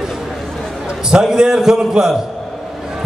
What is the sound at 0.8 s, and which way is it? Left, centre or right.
A man's voice, centre.